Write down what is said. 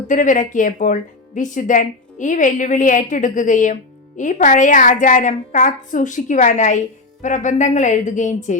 ഉത്തരവിറക്കിയപ്പോൾ വിശുദ്ധൻ ഈ വെല്ലുവിളി ഏറ്റെടുക്കുകയും ഈ പഴയ ആചാരം കാത്തു സൂക്ഷിക്കുവാനായി പ്രബന്ധങ്ങൾ എഴുതുകയും ചെയ്തു.